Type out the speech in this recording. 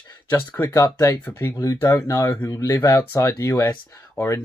Just a quick update for people who don't know, who live outside the US or in